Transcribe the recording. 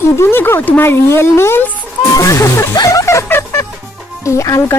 দিনি গো তোমার real nails? এই আলগা।